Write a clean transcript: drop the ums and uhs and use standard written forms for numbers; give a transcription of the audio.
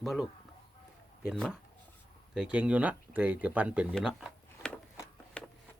บ่ลูก เป็นบ่ เตยเก่งอยู่เนาะ เตยจะปั่นเป็นอยู่เนาะ